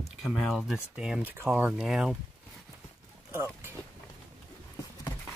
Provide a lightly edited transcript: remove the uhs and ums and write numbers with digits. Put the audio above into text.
Come out of this damned car now. Okay.